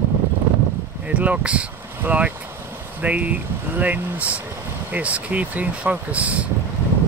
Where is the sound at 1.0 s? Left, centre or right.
Centre.